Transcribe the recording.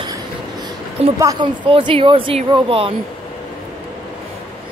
And we're back on 4001.